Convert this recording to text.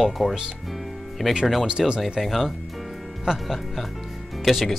Of course. You make sure no one steals anything, huh? Ha ha ha. Guess you could